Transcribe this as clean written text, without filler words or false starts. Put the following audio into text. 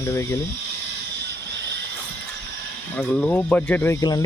Vehicle మనకు లో budget vehicle అండి.